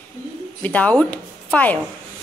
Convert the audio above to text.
Without fire.